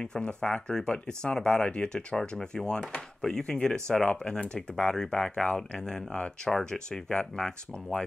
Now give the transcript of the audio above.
From the factory, but it's not a bad idea to charge them if you want. But you can get it set up and then take the battery back out and then charge it so you've got maximum life.